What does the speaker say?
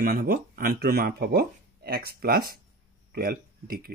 কিমান হ'ব? আনটোৰ মাপ হ'ব x plus 12 degree.